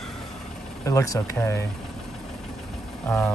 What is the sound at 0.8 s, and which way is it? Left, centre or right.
Speech, centre.